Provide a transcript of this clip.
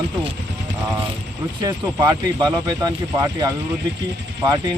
వంతు కృషి చేస్తూ పార్టీ బలోపేతానికి, పార్టీ అభివృద్ధికి, పార్టీ.